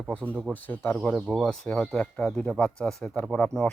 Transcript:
পছন্দ করছে, তার ঘরে বউ আছে, হয়তো একটা দুইটা বাচ্চা আছে, তারপর আপনি।